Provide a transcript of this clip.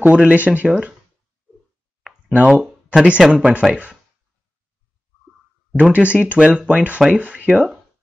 Correlation here? Now 37.5. Don't you see 12.5 here?